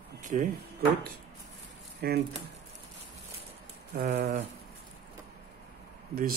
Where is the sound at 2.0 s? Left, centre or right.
Right.